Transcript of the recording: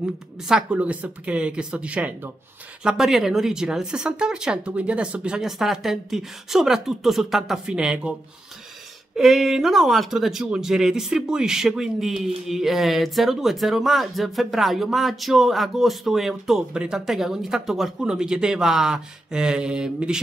Sa quello che sto dicendo. La barriera in origine era del 60%, quindi adesso bisogna stare attenti soprattutto soltanto a Fineco. E non ho altro da aggiungere. Distribuisce quindi 02, 0 febbraio, maggio, agosto e ottobre. Tant'è che ogni tanto qualcuno mi chiedeva, mi diceva.